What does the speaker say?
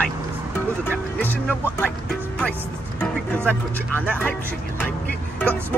Who's the definition of what life is? Priceless. Because I put you on that hype shit, you like it? Got smoke.